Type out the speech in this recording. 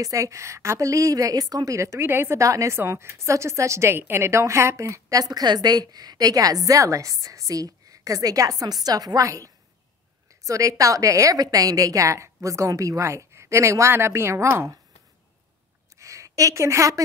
Say, I believe that it's going to be the 3 days of darkness on such and such date, and it don't happen. That's because they got zealous, see, because they got some stuff right. So they thought that everything they got was going to be right. Then they wind up being wrong. It can happen.